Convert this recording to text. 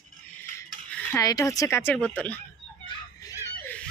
আর এটা হচ্ছে কাচের বোতল।